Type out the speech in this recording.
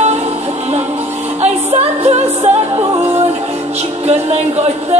Thật lòng anh rất thương rất buồn, chỉ cần anh gọi tên.